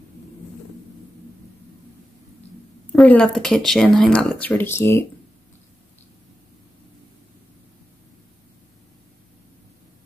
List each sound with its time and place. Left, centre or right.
2.9 s speech: centre